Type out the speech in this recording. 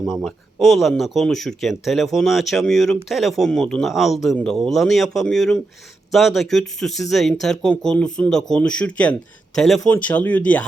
Oğlanla konuşurken telefonu açamıyorum. Telefon moduna aldığımda oğlanı yapamıyorum. Daha da kötüsü size interkom konusunda konuşurken telefon çalıyor diye.